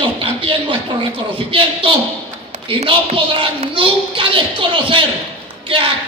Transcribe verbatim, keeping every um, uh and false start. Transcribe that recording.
También nuestro reconocimiento y no podrán nunca desconocer que